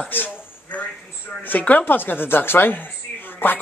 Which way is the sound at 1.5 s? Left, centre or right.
Left.